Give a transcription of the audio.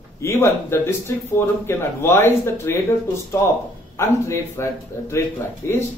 Even the district forum can advise the trader to stop untrade trade practice.